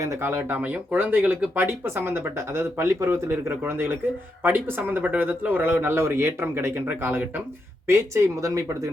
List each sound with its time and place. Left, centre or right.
0.0 s speech: right
1.6 s a man's voice: right
7.9 s speech: right